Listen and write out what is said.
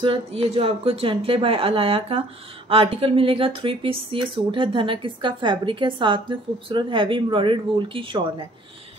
ये जो आपको जेंटले बाय अलाया का आर्टिकल मिलेगा, 3 पीस ये सूट है, धनक इसका फैब्रिक है, साथ में खूबसूरत हैवी एम्ब्रॉयडर्ड वूल की शॉल है।